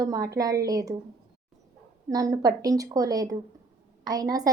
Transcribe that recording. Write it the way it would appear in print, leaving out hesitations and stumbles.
మాట్లాడలేదు. నన్ను పట్టించుకోలేదు. అయినా.